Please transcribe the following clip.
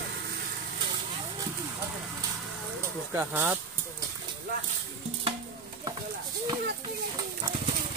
उसका हाथ।